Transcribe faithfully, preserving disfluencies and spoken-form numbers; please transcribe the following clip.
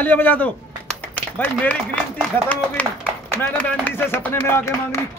तालियां बजा दो भाई। मेरी ग्रीन टी खत्म हो गई, मैंने बहन जी से सपने में आके मांग ली।